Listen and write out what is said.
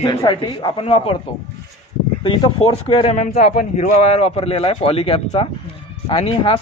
साठी आपण वापरतो. तर इथं 4 स्क्वेअर mmचा आपण हिरवा वायर वापरलेला आहे पॉलीकॅपचा आणि हा.